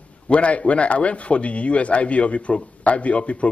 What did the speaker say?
When I went for the US IVLP program.